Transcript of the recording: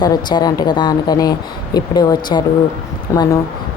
Sir వచ్చారంట కదా అనగానే ఇప్పుడే వచ్చారు మను.